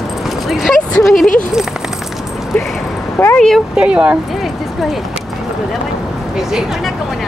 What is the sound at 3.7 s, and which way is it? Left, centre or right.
Speech, centre.